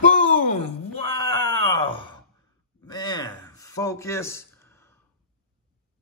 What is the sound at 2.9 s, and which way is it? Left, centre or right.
Speech, centre.